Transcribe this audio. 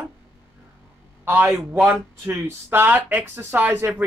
I want to start exercise every